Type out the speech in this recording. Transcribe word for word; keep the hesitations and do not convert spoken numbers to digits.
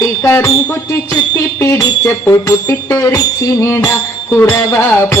കറുങ്കുറ്റി ചുറ്റി പിടിച്ചപ്പോൾ പൊട്ടിത്തെറിച്ചിനേടാ കുറവാ.